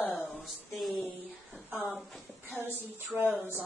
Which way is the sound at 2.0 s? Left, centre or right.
Centre.